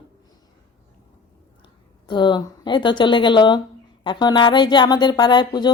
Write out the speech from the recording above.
তো এই তো চলে গেল। এখন আর এই যে আমাদের পাড়ায় পুজো।